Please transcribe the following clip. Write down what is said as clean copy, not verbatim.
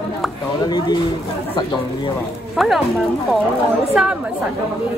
我覺得呢啲實用啲啊嘛。嚇，又唔係咁講喎，你衫唔係實用啲。